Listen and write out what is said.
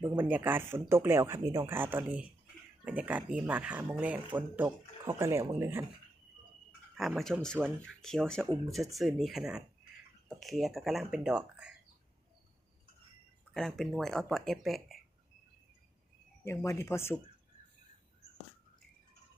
เบิ่งบรรยากาศฝนตกแล้วค่ะพี่น้องค่ะตอนนี้ บรรยากาศดีมาก5 โมงแลงฝนตกเขาก็แล้วเบิ่งหนึ่งหัน พามาชมสวนเขียวชอุ่มสดชื่นดีขนาด บักเขือก็กำลังเป็นดอก กำลังเป็นหน่วยอ้อปอเอแปะ ยังบ่ได้พอสุก